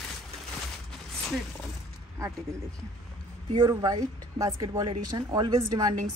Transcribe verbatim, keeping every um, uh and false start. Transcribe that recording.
Street ball article देखिए, pure white basketball edition, always demanding.